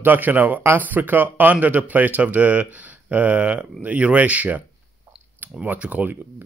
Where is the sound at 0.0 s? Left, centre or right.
Right.